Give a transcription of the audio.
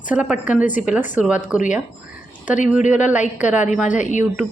चला पटकन रेसिपीला सुरुवात करूया. तर व्हिडिओला लाईक करा आणि माझ्या यूट्यूब.